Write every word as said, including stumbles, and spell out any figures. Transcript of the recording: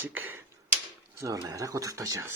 Zorlayarak oturtacağız.